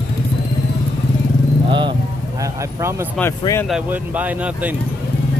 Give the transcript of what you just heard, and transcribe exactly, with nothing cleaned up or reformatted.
Uh, I, I promised my friend I wouldn't buy nothing.